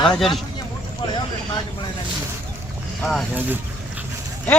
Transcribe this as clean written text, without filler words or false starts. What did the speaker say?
હા, જડી. હા, જડી.